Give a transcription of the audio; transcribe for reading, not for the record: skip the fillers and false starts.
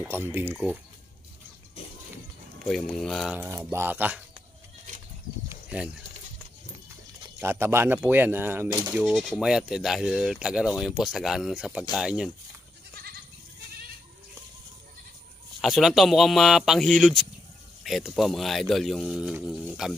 Kambing ko. Ito yung mga baka. Yan. Tataba na po yan. Medyo pumayat eh, dahil tagaraw ngayon po sagana na sa pagkain yan. Aso lang to, mukhang mapanghilod. Ito po mga idol, yung kambing.